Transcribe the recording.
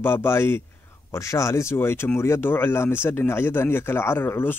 Baaba'ay qorshe halis oo ay Jamhuuriyadda u cilaamisay dhinacyadan iyo kala carar culus.